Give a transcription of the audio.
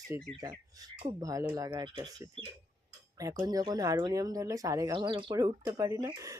স্মৃতিটা খুব ভালো লাগা একটা স্মৃতি। এখন যখন হারমোনিয়াম ধরলে সারেগামার ওপরে উঠতে পারি না।